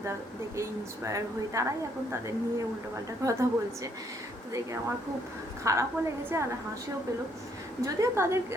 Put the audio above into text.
দেখে ইন্সপায়ার হই, তারাই এখন তাদের নিয়ে উল্টোপাল্টা কথা বলছে। তো দেখে আমার খুব খারাপও লেগেছে আর হাসিও পেলো। যদিও তাদের।